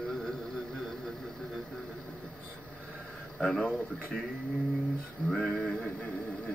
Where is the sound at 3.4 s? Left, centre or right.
Centre.